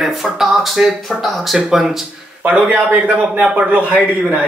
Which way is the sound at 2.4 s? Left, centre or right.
Right.